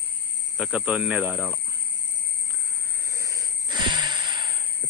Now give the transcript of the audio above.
ഇതൊക്കെ തന്നെ ധാരാളം.